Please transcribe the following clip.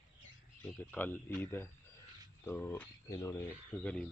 क्योंकि कल ईद है तो इन्होंने गनीमत।